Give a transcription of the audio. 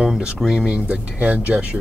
The screaming, the hand gestures.